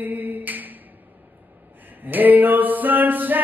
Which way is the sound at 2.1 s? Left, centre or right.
Right.